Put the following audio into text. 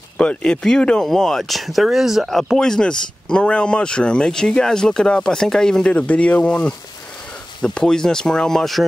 But if you don't watch, there is a poisonous morel mushroom. Make sure you guys look it up. I think I even did a video on the poisonous morel mushroom.